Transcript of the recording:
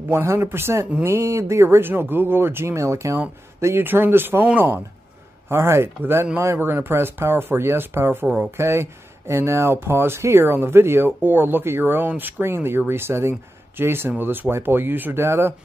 100% need the original Google or Gmail account that you turned this phone on. All right, with that in mind, we're going to press power for yes, power for okay. And now pause here on the video or look at your own screen that you're resetting. Jason, will this wipe all user data?